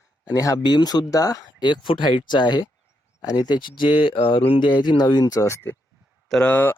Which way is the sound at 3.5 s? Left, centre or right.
Left.